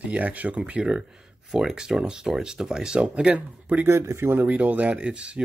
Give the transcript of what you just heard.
the actual computer for external storage device. So again, pretty good. If you want to read all that, it's